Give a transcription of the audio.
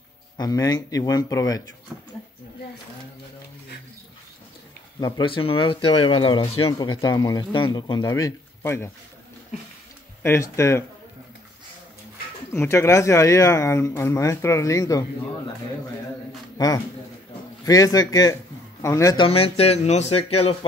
Amén y buen provecho. La próxima vez usted va a llevar la oración porque estaba molestando con David. Oiga. Muchas gracias ahí al maestro Arlindo. No, la jefa, ya. Ah, fíjese que honestamente no sé qué los